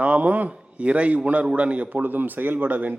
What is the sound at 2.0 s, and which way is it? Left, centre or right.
Speech, right.